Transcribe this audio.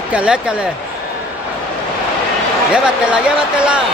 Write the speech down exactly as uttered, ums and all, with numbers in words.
Échale, échale. Llévatela, llévatela.